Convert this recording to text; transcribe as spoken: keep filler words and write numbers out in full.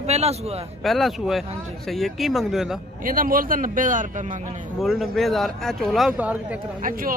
पहला सूआ। पहला सूआ है। हाँ जी। सही है। की मंगदे हो ਇਹਦਾ? ਇਹਦਾ ਮੁੱਲ ਤਾਂ नब्बे हज़ार रुपए मंगने। मुੱਲ नब्बे हज़ार। ए झोला उतार के चेक करा।